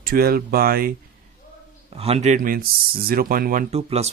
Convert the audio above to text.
12 by 100 means 0.12 plus